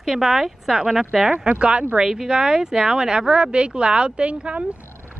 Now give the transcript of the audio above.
Came by, it's that one up there. I've gotten brave, you guys. Now, whenever a big loud thing comes,